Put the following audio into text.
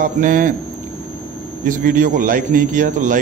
आपने इस वीडियो को लाइक नहीं किया तो लाइक।